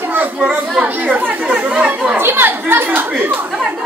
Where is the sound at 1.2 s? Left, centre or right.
Right.